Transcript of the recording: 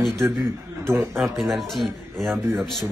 Mis deux buts, dont un penalty et un but absolument.